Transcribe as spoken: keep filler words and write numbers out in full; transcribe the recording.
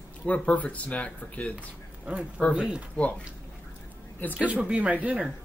What a perfect snack for kids. Oh, for Perfect. Me. Well, it's This would be my dinner.